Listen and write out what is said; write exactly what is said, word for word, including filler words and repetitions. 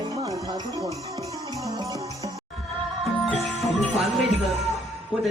มาทานทุกคน มึงฝันไม่เถอะว่าจะ